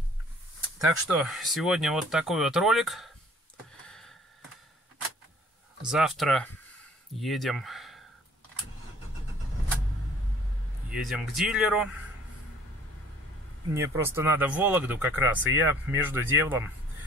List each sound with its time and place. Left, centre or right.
0.7 s speech: centre
3.8 s a sound: centre
5.9 s speech: centre
10.9 s speech: centre
13.7 s speech: centre